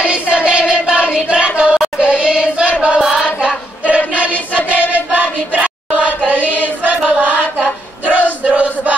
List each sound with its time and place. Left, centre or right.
0.0 s child singing: right
3.9 s choir: right
4.9 s chant: right
6.8 s music: right
8.1 s battle cry: right